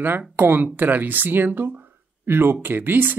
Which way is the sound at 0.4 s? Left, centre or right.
Right.